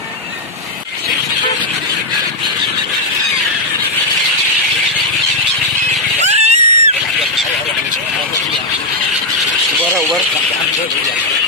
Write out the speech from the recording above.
उभा राहा, उभा राहा.